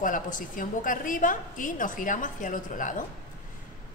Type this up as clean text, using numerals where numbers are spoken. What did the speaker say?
A la posición boca arriba y nos giramos hacia el otro lado.